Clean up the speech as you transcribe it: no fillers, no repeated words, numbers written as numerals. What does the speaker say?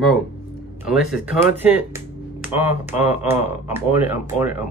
Bro, unless it's content, I'm on it, I'm on it, I'm